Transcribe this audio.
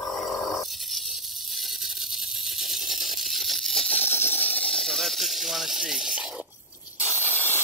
So that's what you want to see.